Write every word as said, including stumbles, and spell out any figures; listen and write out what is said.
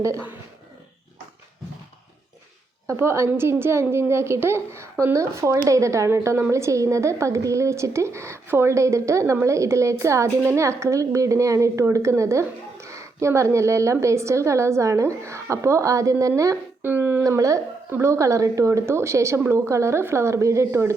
അപ്പോൾ അഞ്ചിഞ്ച് അഞ്ചിഞ്ചാക്കിയിട്ട് ഒന്ന് ഫോൾഡ് ചെയ്തിട്ടാണ് കേട്ടോ നമ്മൾ ചെയ്യുന്നത്. പകുതിയിൽ വെച്ചിട്ട് ഫോൾഡ് ചെയ്തിട്ട് നമ്മൾ ഇതിലേക്ക് ആദ്യം തന്നെ അക്രലിക് ബീഡിനെയാണ് ഇട്ട് കൊടുക്കുന്നത്. ഞാൻ പറഞ്ഞല്ലോ, എല്ലാം പേസ്റ്റൽ കളേഴ്സാണ്. അപ്പോൾ ആദ്യം തന്നെ നമ്മൾ ബ്ലൂ കളർ ഇട്ട് കൊടുത്തു. ശേഷം blue colour flower Bede ഇട്ട് കൊടുത്തു.